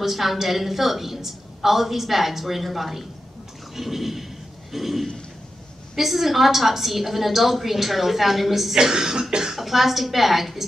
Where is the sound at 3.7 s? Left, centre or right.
Centre.